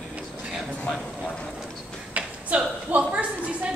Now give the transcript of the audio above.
It is and Michael Martin. So, well, first, since you said